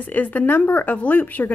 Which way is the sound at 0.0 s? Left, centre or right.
Left.